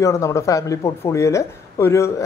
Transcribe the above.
ആണ് നമ്മുടെ ഫാമിലി പോർട്ട്ഫോളിയോയിലെ ഒരു.